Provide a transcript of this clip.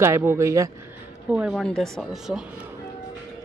गायब हो गई है। Oh, I want this also.